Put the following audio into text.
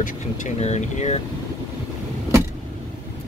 Container in here.